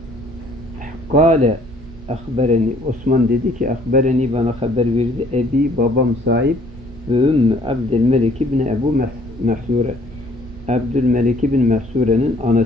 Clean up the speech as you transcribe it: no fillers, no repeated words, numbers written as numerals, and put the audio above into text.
Kale ahbereni, Osman dedi ki ahbereni bana haber verdi. Ebi babam sahip ve Ümmü Abdülmelik ibn Ebu Mahsure. Abdülmelik ibn Mahsure'nin anası.